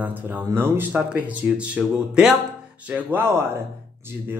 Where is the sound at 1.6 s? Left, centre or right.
Centre.